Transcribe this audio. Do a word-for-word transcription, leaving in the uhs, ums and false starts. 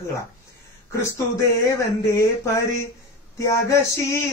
ക്രിസ്തുദേവന്റെ പരിത്യാഗശീ.